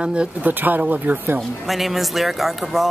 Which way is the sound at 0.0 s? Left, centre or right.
Right.